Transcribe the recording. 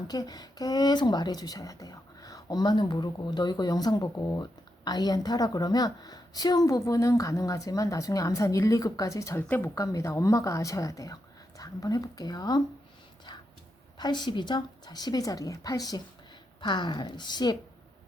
않게 계속 말해 주셔야 돼요. 엄마는 모르고 너 이거 영상 보고 아이한테 하라 그러면 쉬운 부분은 가능하지만 나중에 암산 1, 2급까지 절대 못 갑니다. 엄마가 아셔야 돼요. 자, 한번 해볼게요. 자, 80이죠? 자, 10의 자리에 80, 80.